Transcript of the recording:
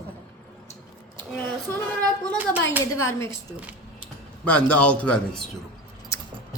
Son olarak buna da ben 7 vermek istiyorum. Ben de 6 vermek istiyorum.